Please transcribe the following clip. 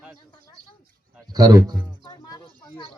ખરું.